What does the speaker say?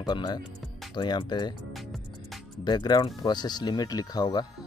करना है। तो यहाँ पे background process limit लिखा होगा।